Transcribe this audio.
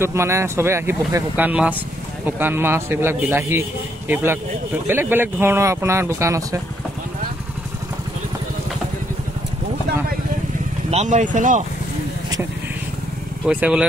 মানে চবে আহি বহে, শুকান মাছ, এইবিলাক বিলাহী, এইবিলাক বেলেগ বেলেগ ধৰণৰ আপোনাৰ দোকান আছে। দাম বাঢ়িছে ন? কৈছে বোলে।